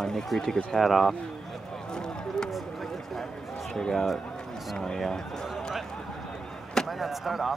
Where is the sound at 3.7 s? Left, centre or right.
Centre.